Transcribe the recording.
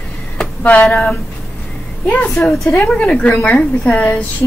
But yeah, so today we're gonna groom her because she